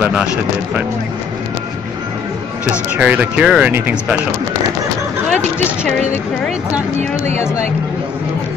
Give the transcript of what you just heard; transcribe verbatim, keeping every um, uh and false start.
Lanasha did, but just cherry liqueur or anything special? Well, I think just cherry liqueur. It's not nearly as like.